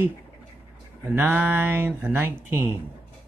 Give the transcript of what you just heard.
A 9, a 19.